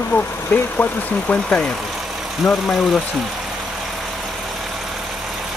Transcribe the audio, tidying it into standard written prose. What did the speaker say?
B450R, norma Euro 5.